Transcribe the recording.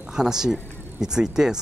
話について。